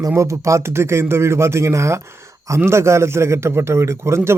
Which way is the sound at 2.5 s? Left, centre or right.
Right.